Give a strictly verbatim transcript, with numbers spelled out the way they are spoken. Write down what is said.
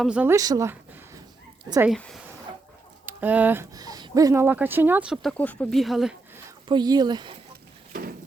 Там залишила цей, е, вигнала каченят, щоб також побігали, поїли.